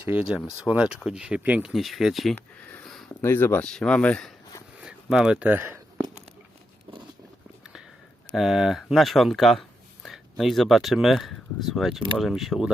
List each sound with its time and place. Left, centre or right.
0.0 s speech: right
0.3 s speech: centre
1.7 s speech: centre
2.3 s speech: left
2.8 s a sound: centre
3.2 s speech: left
3.6 s speech: centre
4.8 s a sound: centre
5.5 s speech: right
7.6 s a sound: centre
8.3 s speech: centre